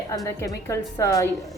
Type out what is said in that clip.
ಅಂದರೆ ಕೆಮಿಕಲ್ಸ್.